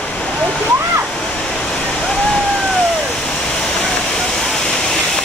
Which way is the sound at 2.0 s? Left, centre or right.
Centre.